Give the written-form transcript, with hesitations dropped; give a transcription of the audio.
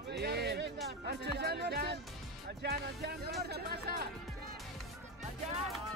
Venga, marxa, Jan, marxa. El Jan, passa, passa. El Jan.